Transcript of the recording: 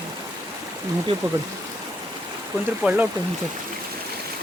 मोठी पकड. कोणतरी पडला वाटतं ह्यांच्यात.